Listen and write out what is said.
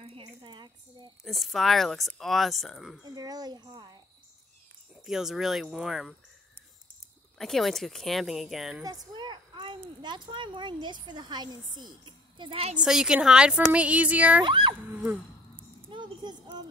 Hair by accident. This fire looks awesome. It's really hot. It feels really warm. I can't wait to go camping again. That's why I'm wearing this for the hide and seek. So you can hide from me easier? No, because